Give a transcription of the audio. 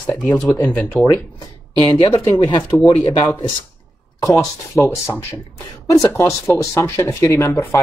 That deals with inventory. And the other thing we have to worry about is cost flow assumption. What is a cost flow assumption? If you remember 5